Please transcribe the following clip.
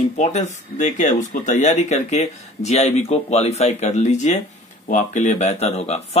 Importance देके उसको तैयारी करके जीआईबी को क्वालिफाई कर लीजिए, वो आपके लिए बेहतर होगा।